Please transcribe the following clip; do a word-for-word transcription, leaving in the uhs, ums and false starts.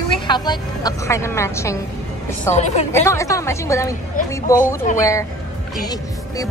We have like a kind of matching. So it's not it's not matching, but I mean we both wear we.